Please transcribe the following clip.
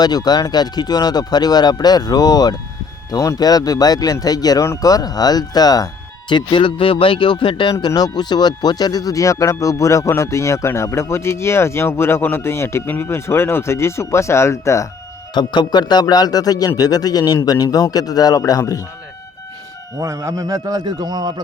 બાજુ, કારણ કે આજ ખીચવાનો તો ફરીવાર આપણે રોડ. તો હું પેલા ભાઈ બાઇક લઈને થઈ ગયા રોડ કર હાલતા. સીધ પેલો ભાઈ બાઇક એવું ફેંટાયું કે ન પૂછે વાત પહોંચાડી દીધું. જ્યાં કણ આપણે ઊભું રાખવાનું હતું અહીંયા કણ આપણે પહોંચી ગયા. જ્યાં ઊભું રાખવાનું હતું અહીંયા ટિફિન બિફિન છોડીને એવું થઈ જઈશું પાછા હાલતા. ખપ ખપ કરતા આપણે હાલતા થઈ ગયા ને ભેગા થઈ ગયા નીંદ પર. નીંદ હું કહેતો, ચાલો આપણે સાંભળી. અમે મેં તલાશ કર્યું કે આપણે.